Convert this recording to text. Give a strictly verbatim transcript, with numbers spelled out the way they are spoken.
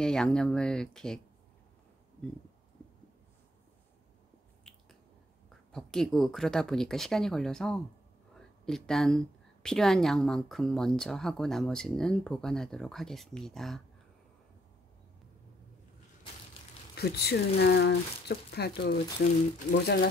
양념을 이렇게 음, 벗기고 그러다 보니까 시간이 걸려서 일단 필요한 양만큼 먼저 하고 나머지는 보관하도록 하겠습니다. 부추나 쪽파도 좀 모자라.